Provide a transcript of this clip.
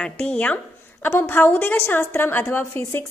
ചെയ്യാം. അപ്പം ഭൗതികശാസ്ത്രം അഥവാ ഫിസിക്സ്.